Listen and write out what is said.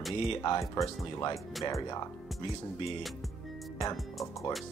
For me, I personally like Marriott. Reason being, M, of course.